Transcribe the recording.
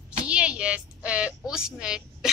Kiä jest ósmy.